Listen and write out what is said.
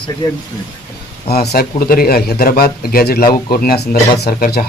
साठी आम्ही प्रयत्न केला. साहेब, कुठेतरी हैदराबाद गॅझेट लागू करण्यासंदर्भात सरकारच्या.